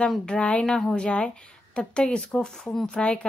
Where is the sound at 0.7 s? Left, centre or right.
Centre.